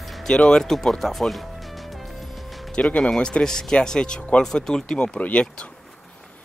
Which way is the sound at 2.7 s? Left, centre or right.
Left.